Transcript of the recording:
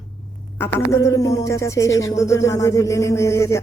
আপনাদের কি মন চাচ্ছে এই সৌন্দর্যের মাঝে বিলীন হয়ে যেতে?